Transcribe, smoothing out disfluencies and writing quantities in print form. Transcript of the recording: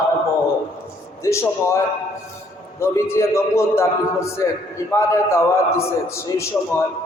যে সময় নবীজি নবুয়ত দাবি করছেন, ইমানের দাওয়াত দিছেন, সেই সময়।